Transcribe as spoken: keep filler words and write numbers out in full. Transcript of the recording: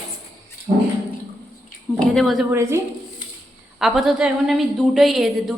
খেতে বসে পড়েছি। আপাতত এখন আমি দুটোই।